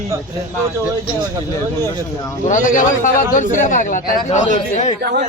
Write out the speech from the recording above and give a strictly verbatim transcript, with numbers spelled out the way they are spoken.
তোরা তো কেবল খাবার ধরছি রে পাগলা, তাই তো ধরছি।